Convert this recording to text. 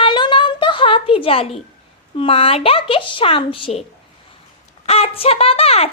ভালো নাম তো হাফিজ আলী, মা ডাকে শামশের। আচ্ছা বাবা।